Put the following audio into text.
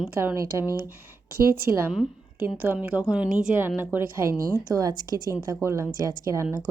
কারণ এটা আমি খেয়েছিলাম কিন্তু আমি কখনো নিজে রান্না করে খাইনি। তো আজকে চিন্তা করলাম যে আজকে রান্না।